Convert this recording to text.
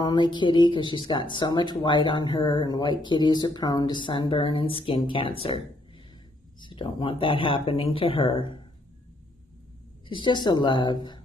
Only kitty because she's got so much white on her, and white kitties are prone to sunburn and skin cancer. So don't want that happening to her. She's just a love.